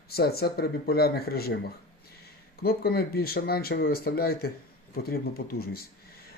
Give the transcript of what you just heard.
Все, це при біполярних режимах. Кнопками більше-менше ви виставляєте потрібну потужність.